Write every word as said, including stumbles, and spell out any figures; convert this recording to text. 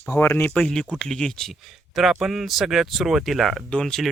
फवारणी पहिली कुठली घ्यायची? तर आपण सगळ्यात सुरुवातीला दोनशे.